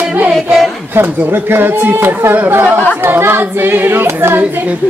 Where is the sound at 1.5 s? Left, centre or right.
Right.